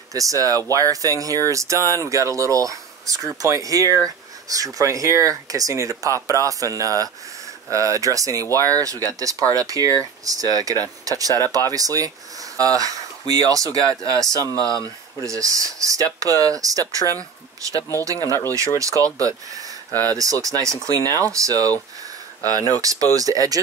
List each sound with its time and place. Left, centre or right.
0.1 s speech: right
8.4 s speech: left
8.8 s speech: right
19.9 s speech: left
20.2 s speech: right